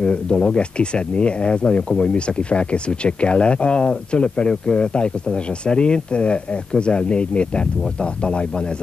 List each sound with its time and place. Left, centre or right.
0.0 s speech: centre